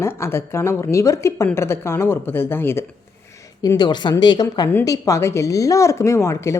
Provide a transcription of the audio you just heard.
அதற்கான ஒரு நிவர்த்தி பண்ணுறதுக்கான ஒரு பதில் தான் இது. இந்த ஒரு சந்தேகம் கண்டிப்பாக எல்லாருக்குமே வாழ்க்கையில்.